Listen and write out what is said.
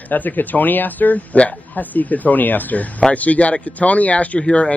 That's a Cotoneaster? Yeah. Hefty Cotoneaster. All right, so you got a Cotoneaster here,